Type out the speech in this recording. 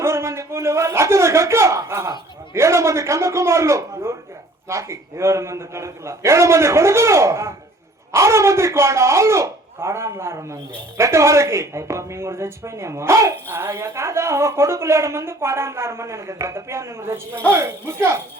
100 మంది కూలి వాళ్ళు. అతను గక్క 7 మంది కన్న కుమారులు. నాకి 7 మంది కొడుకులు. 7 మంది కొడుకులు, 6 మంది కోడాళ్ళు. కోడాన్లు 6 మంది. పెద్దవారికి. అయిపో మేము కూడా చచ్చిపోయినాము. కాదా, కొడుకులు 7 మంది, కోడాన్లు 6 మంది అనుకో, పెద్ద పియాన్ని కూడా చచ్చిపోయినా. ముస్కా.